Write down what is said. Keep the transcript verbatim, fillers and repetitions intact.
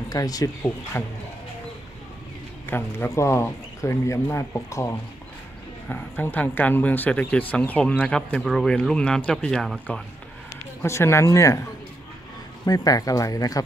ใกล้ชิดผูกพัน กัน แล้วก็เคยมีอำนาจปกครอง ทั้งทางการเมืองเศรษฐกิจสังคมนะครับ ในบริเวณลุ่มน้ำเจ้าพระยามาก่อน เพราะฉะนั้นเนี่ย ไม่แปลกอะไรนะครับ